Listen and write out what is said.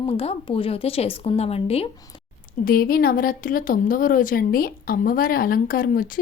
పూజ అయితే చేసుకుందామండి. దేవి నవరాత్రుల 9వ రోజు అండి. అమ్మవారి అలంకారం వచ్చి.